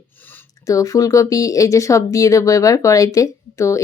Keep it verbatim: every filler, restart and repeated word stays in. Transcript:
তো ফুলকপি এই যে সব দিয়ে দেবো এবার কড়াইতে। তো।